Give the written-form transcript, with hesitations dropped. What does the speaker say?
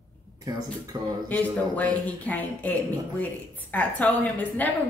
Cancel the cards. It's the way he came at me with it. I told him it's never.